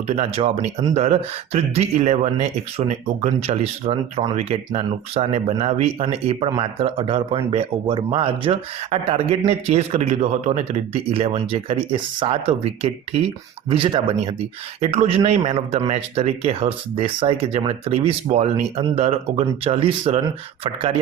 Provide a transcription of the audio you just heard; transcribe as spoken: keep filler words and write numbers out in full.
તેના જવાબની અંદર ત્રિદ્ધિ ઇલેવને એકસો ને ઓગણચાલીસ રન ત્રણ વિકેટના નુકસાને બનાવી અને એ પણ માત્ર અઢાર પોઈન્ટ બે ઓવરમાં જ આ ટાર્ગેટને ચેઝ કરી લીધો હતો અને ત્રિદ્ધિ ઇલેવન જે ખરી એ સાત વિકેટથી વિજેતા બની હતી. એટલું જ નહીં, man of the match તરીકે હર્ષ દેસાઈ, કે જેમણે ત્રેવીસ બોલની અંદર ઓગણચાલીસ રન ફટકાર્યા.